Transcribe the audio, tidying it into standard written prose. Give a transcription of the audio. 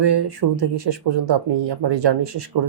শুরু থেকে শেষ পর্যন্ত আপনি আপনার এই জার্নি শেষ করে।